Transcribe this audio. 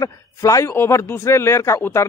Fly over दूसरे layer का उतर।